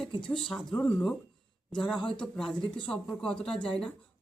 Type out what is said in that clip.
কিছু সাধারণ লোক যারা হয়তো রাজনীতি সম্পর্কে অতটা যায় না।